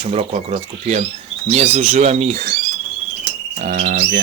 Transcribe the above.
Roku akurat kupiłem. Nie zużyłem ich,